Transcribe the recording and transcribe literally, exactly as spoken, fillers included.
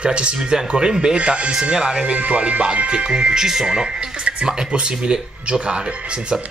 Che l'accessibilità è ancora in beta e di segnalare eventuali bug che comunque ci sono, ma è possibile giocare senza.